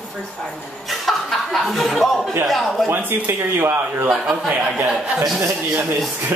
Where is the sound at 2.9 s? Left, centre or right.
Right.